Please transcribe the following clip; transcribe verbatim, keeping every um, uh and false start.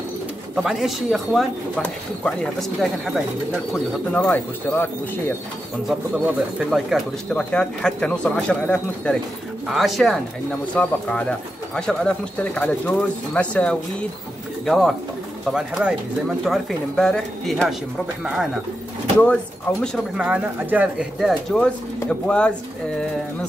طبعا إيش هي يا اخوان؟ راح نحكي لكم عليها، بس بداية حبايبي بدنا الكل يحط لنا like واشتراك و share، ونظبط الوضع في اللايكات والاشتراكات حتى نوصل عشرة آلاف مشترك، عشان عندنا مسابقة على عشرة آلاف مشترك على جوز مساويد قراقطه. طبعا حبايبي زي ما أنتم عارفين امبارح في هاشم ربح معانا جوز، أو مش ربح معانا، اجاه اهداء جوز بواز آه من.